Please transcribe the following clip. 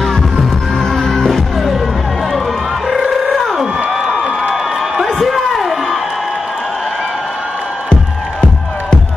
Спасибо!